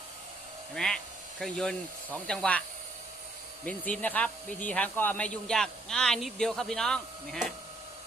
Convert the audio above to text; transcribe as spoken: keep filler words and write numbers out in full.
เห็นไหมเครื่องยนต์สองจังหวะ เบนซินนะครับ วิธีทำก็ไม่ยุ่งยากง่ายนิดเดียวครับพี่น้องนี่ฮะ